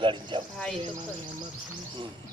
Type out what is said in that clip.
ગાડીને જાવ. હા, એ તો ખરું.